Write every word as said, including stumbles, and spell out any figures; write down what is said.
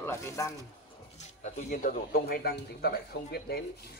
Là cái đăng. Là tuy nhiên cho dù tung hay đăng thì chúng ta lại không biết đến.